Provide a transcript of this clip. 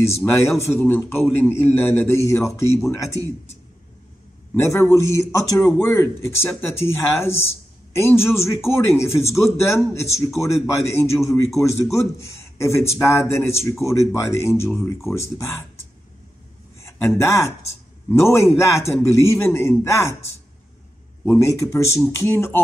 ما يلفظ من قول إلا لديه رقيب عتيد. Never will he utter a word except that he has angels recording. If it's good, then it's recorded by the angel who records the good. If it's bad, then it's recorded by the angel who records the bad. And that, knowing that and believing in that, will make a person keen.